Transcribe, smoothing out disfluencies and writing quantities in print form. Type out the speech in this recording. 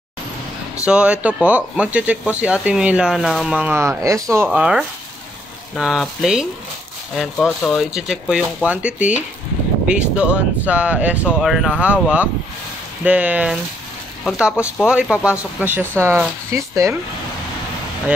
So, ito po, magche-check po si Ate Mila ng mga SOR na plain. Ayan po, so i-check po yung quantity based doon sa SOR na hawak. Then, pagtapos po, ipapasok na siya sa system.